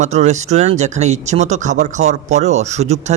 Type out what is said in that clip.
মাত্র রেস্টুরেন্ট যেখানে ইচ্ছে মতো খাবার খাওয়ার পরেও সুযোগ থাকে।